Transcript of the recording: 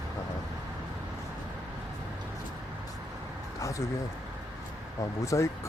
다 저게 모자이크.